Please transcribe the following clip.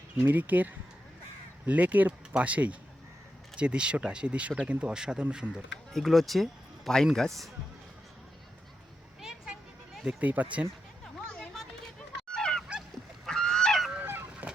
মিরিকের লেকের পাশেই যে দৃশ্যটা, সেই দৃশ্যটা কিন্তু অসাধারণ সুন্দর। এগুলো হচ্ছে পাইন গাছ, দেখতেই পাচ্ছেন।